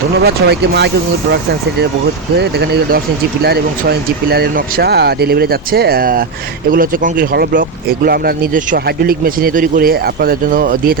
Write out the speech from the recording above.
ধন্যবাদ সবাইকে micro production সেন্টারের পক্ষ থেকে। দেখেন, এগুলো 10 ইঞ্চি পিলার এবং 6 ইঞ্চি পিলারের নকশা ডেলিভারি যাচ্ছে। এগুলো হচ্ছে কংক্রিট হলো ব্লক। এগুলো আমরা নিজস্ব হাইড্রোলিক মেশিনে তৈরি করে আপনাদের জন্য দিয়ে।